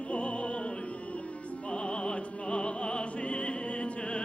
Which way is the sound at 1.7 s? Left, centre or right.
Left.